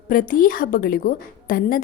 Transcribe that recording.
ಪ್ರತಿ ಹಬ್ಬಗಳಿಗೂ ತನ್ನದೇ.